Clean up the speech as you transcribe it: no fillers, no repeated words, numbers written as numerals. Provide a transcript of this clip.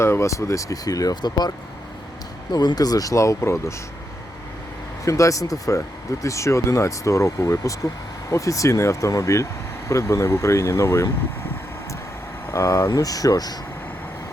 Вітаю вас в одеській філії "Автопарк". Новинка зайшла у продаж. Hyundai Santa Fe 2011 року випуску. Офіційний автомобіль, придбаний в Україні новим. Ну що ж,